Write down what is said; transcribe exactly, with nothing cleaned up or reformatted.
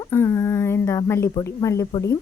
എന്താ മല്ലിപ്പൊടി മല്ലിപ്പൊടിയും.